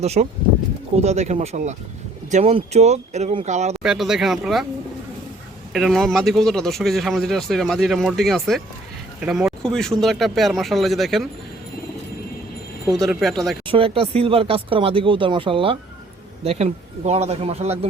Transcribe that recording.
দর্শক কবুতর দেখেন মাশাআল্লাহ, যেমন চোখ এরকম কালার। পেটটা দেখেন আপনারা, এটা মাদি কবুতরটা দর্শক, যে সামনে যেটা আছে এটা মাদি, এটা মল্টিং আছে, এটা খুবই সুন্দর একটা পেয়ার মাশাআল্লাহ। যে দেখেন কবুতরের পেয়ারটা দেখেন, দর্শক একটা সিলভার কাজ করা মাদি কবুতর মাশাআল্লাহ। দেখেন গলাটা দেখেন মাশাআল্লাহ, একদম।